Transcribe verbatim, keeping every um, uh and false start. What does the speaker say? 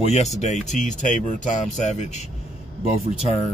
Well, yesterday, Teez Tabor, Tom Savage, both returned.